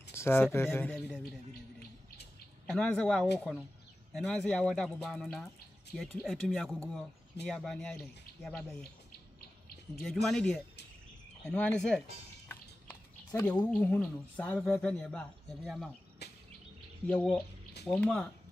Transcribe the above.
Saa pɛpɛ. Dabi, dabi, dabi, dabi, dabi, dabi. Ɛno ara sɛ wo a wokɔ no, ɛno ara sɛ yɛawɔ da aboba ano na yɛatu atumi akɔgu hɔ na yɛaba ne ayɛ dɛ yɛaba bɛyɛ. Nti adwuma no deɛ, ɛno ara ne sɛ sɛdeɛ wohu no no, saa pɛpɛɛpɛ ne ɛba a yɛbɛyɛ ama wo. Yɛwɔ wɔn a.